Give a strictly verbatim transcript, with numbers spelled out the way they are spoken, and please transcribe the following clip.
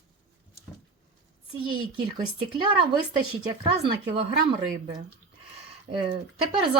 Цієї кількості кляра вистачить якраз на кілограм риби. Тепер